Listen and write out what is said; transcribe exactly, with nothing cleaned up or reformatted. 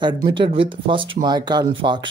Admitted with first myocardial infarction.